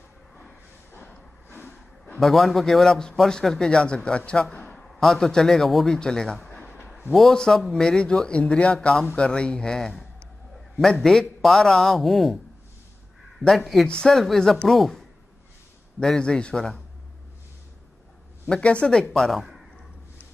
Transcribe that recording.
भगवान को केवल आप स्पर्श करके जान सकते हो, अच्छा हाँ तो चलेगा, वो भी चलेगा। वो सब मेरी जो इंद्रियां काम कर रही है, मैं देख पा रहा हूं, that itself is a proof there is a Ishwara. मैं कैसे देख पा रहा हूं?